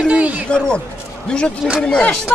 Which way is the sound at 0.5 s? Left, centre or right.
Centre.